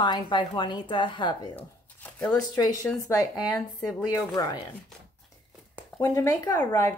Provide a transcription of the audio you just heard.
By Juanita Havill. Illustrations by Anne Sibley O'Brien. When Jamaica arrived